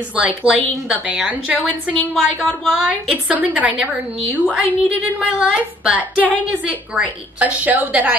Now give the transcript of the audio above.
Like playing the banjo and singing Why God Why. It's something that I never knew I needed in my life, but dang is it great. A show that I